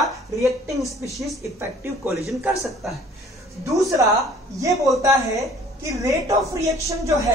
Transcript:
Reacting species effective collision कर सकता है। दूसरा ये बोलता है कि rate of reaction जो है।